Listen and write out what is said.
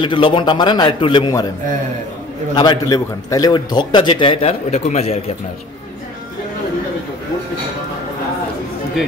একটু লবণটা মারেন আর একটু লেবু মারেন, আবার একটু লেবু খান, তাহলে ওই ধকটা যেটা এটার ওইটা কমে যায় আর কি আপনার।